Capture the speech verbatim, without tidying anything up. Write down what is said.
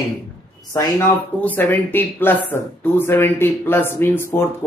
Sine of two seventy plus, two seventy plus means fourth.